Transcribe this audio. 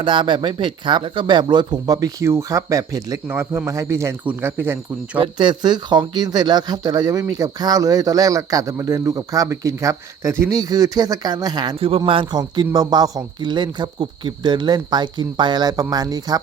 ดาแบบไม่เผ็ดครับแล้วก็แบบโรยผงบาร์บีคิวครับแบบเผ็ดเล็กน้อยเพื่อมาให้พี่แทนคุณครับพี่แทนคุณชอบเสร็จซื้อของกินเสร็จแล้วครับแต่เรายังไม่มีกับข้าวเลยตอนแรกเรากะจะมาเดินดูกับข้าวไปกินครับแต่ที่นี่คือเทศกาลอาหารคือประมาณของกินเบาๆของกินเล่นครับกรุบกริบเดินเล่นไปกินไปอะไรประมาณนี้ครับ